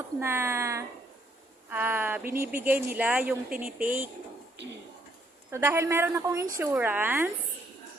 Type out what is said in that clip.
Na binibigay nila yung tinitake. So, dahil meron akong insurance,